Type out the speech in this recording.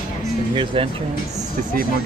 So here's the entrance to see more.